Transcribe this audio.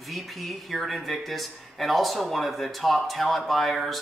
VP here at Invictus, and also one of the top talent buyers.